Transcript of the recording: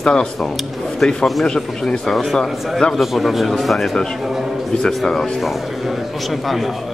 Starostą. W tej formie, że poprzedni starosta prawdopodobnie zostanie też wicestarostą. Proszę pana,